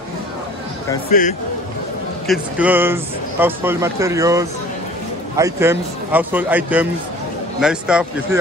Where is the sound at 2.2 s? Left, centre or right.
Centre.